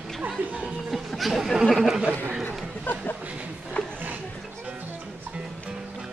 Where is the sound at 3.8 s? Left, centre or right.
Left.